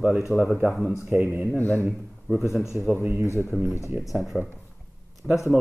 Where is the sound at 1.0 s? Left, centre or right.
Right.